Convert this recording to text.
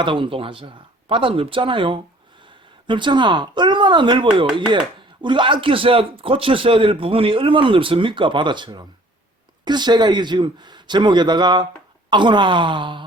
바다 운동하자. 바다 넓잖아요. 넓잖아. 얼마나 넓어요. 이게 우리가 아껴 써야, 고쳐 써야 될 부분이 얼마나 넓습니까? 바다처럼. 그래서 제가 이게 지금 제목에다가 아고나.